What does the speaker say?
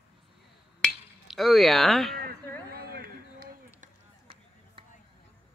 Oh, yeah.